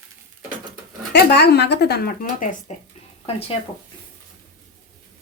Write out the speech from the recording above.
అంటే బాగా మగ్గుతుంది అనమాట మూత వేస్తే కొంచెంసేపు.